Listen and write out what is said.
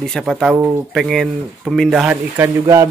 Siapa tahu pengen pemindahan ikan juga.